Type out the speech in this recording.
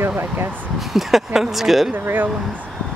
I guess. That's good. The real ones.